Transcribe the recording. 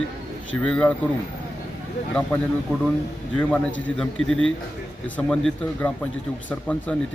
शिवेगाळ करून ग्रामपंचायतीकडून जीवे मारण्याची जी धमकी दिली, ते संबंधित ग्रामपंचायतीचे उपसरपंच नितीन.